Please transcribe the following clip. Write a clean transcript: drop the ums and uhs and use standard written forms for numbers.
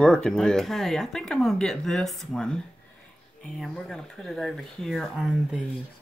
Working with. Okay, I think I'm going to get this one, and we're going to put it over here on the